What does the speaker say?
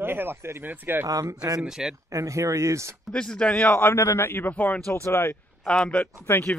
Yeah, like 30 minutes ago. Just in the shed. And here he is. This is Danielle. I've never met you before until today. But thank you.